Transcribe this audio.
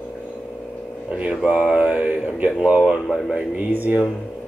I need to buy, I'm getting low on my magnesium.